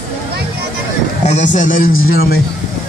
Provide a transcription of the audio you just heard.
As I said, ladies and gentlemen,